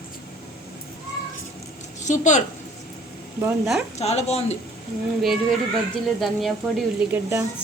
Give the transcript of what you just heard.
Super. బాగుందా? చాలా బాగుంది. వేడి వేడి బజ్జీలు, ధనియా పొడి, ఉల్లిగడ్డ.